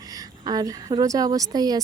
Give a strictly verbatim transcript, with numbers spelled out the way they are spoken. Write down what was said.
আর রোজা অবস্থায়।